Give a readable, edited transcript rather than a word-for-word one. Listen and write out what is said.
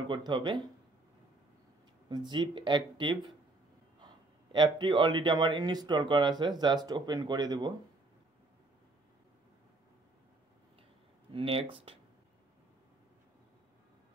করতে হবে। Zip active অ্যাপটি অলরেডি আমার ইনস্টল করা আছে, জাস্ট ওপেন করে দেব। নেক্সট।